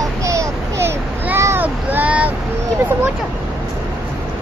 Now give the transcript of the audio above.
Okay, blah, blah, blah. Give me some water.